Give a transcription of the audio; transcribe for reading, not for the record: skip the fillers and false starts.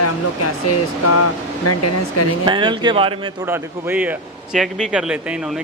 हम लोग कैसे इसका मेंटेनेंस करेंगे। पैनल के बारे में थोड़ा देखो भाई, चेक भी कर लेते हैं इन्होंने।